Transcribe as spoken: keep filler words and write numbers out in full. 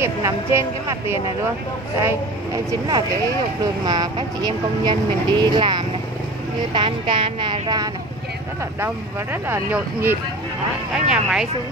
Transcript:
Nằm trên cái mặt tiền này luôn. Đây, đây chính là cái trục đường mà các chị em công nhân mình đi làm này, như tan ca ra này, rất là đông và rất là nhộn nhịp. Đó, các nhà máy xuống.